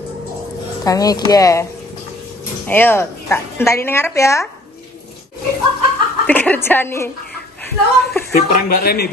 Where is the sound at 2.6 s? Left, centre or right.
Centre.